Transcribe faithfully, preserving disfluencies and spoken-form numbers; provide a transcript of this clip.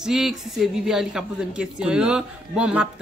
Si se Vivier li k ap poze m kesyon yo, bon, m ap.